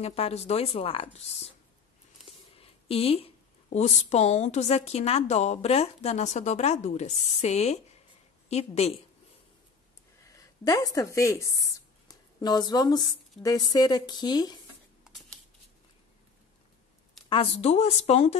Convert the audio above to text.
Para os dois lados. E os pontos aqui na dobra da nossa dobradura, C e D. Desta vez, nós vamos descer aqui as duas pontas.